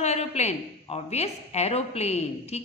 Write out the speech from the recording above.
Aeroplane? Obvious aeroplane, ठीक।